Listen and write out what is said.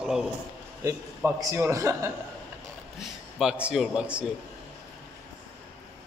Боксёр. Боксёр, боксёр.